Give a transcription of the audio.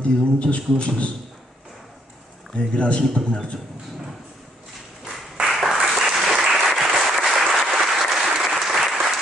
Muchas cosas. Gracias, Bernardo.